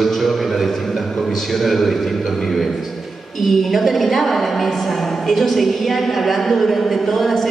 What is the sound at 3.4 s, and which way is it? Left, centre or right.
A woman's voice, centre.